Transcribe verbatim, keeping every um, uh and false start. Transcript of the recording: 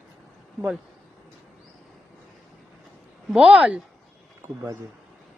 বল বল। খুব বাজে।